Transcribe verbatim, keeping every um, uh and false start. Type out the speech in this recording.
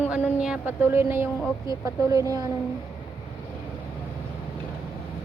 Ano niya, patuloy na yung okay, patuloy na yung ano niya.